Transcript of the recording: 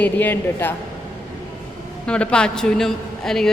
Area ഉണ്ട് കേട്ടോ. നമ്മുടെ പാച്ചുവിനും അല്ലെങ്കിൽ.